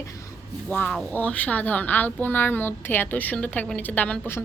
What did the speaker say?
Wow, অসাধারণ আলপনার মধ্যে এত সুন্দর থাকবে। নিচে দামান পোষণ।